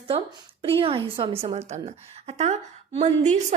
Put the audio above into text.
प्रिय आहे स्वामी समर्थांना. आता मंदिर.